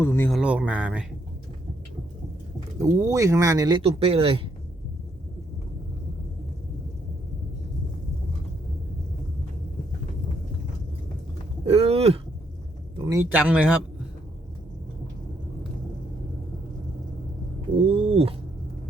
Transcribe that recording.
ตรงนี้เขาลอกนาไหม อุ้ยข้างหน้าเนี่ยเละตุ้มเป๊ะเลย เออ ตรงนี้จังเลยครับ อู้